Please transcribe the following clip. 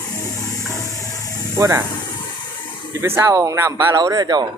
พู้นน่ะ สิไปเซาห้องน้ำปลาเหลาเด้อเจ้า